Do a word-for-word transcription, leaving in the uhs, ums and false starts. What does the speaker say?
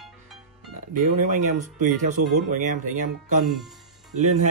Nếu nếu anh em tùy theo số vốn của anh em thì anh em cần liên hệ.